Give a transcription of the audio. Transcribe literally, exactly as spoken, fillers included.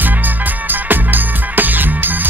(no speech)